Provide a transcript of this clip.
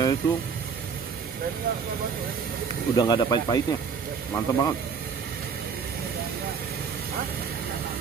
Itu udah nggak ada pahit-pahitnya, mantap banget.